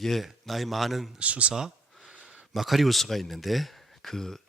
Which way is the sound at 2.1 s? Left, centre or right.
Centre.